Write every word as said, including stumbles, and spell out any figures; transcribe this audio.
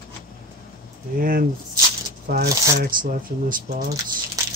And five packs left in this box.